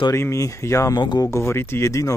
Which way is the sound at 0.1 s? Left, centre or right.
Left.